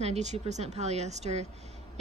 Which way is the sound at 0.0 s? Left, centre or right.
Right.